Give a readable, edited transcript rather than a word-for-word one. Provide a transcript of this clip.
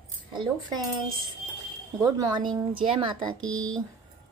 Hello friends, good morning, जय माता की।